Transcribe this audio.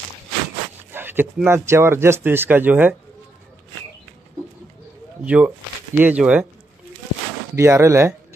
कितना ज़बरदस्त इसका जो है, जो ये जो है DRL है।